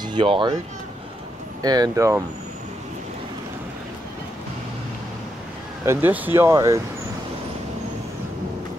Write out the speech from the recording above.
Yard, and this yard.